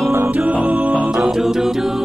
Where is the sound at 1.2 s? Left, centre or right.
Centre.